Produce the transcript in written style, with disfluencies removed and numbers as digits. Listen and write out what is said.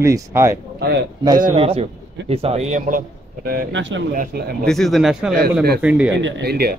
Police. Hi. Nice to meet you. This is the national emblem of India. India.